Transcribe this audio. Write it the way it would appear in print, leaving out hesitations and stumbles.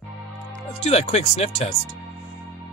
Let's do that quick sniff test.